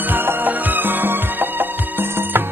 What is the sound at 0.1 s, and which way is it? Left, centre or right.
Music, right.